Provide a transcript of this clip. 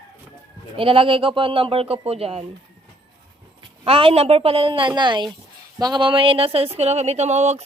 Ilalagay ko po ang number ko po dyan. Ah, ay, number pala ng nanay. Baka mamaya nasa school kami tumawag.